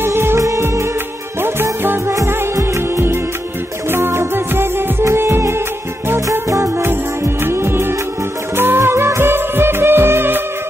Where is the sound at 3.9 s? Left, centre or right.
Right.